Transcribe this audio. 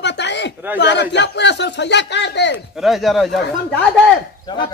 बताई। रह जा, रह जा। पूरा सरसैया काट दे। रह जा, रह जा। समझा दे।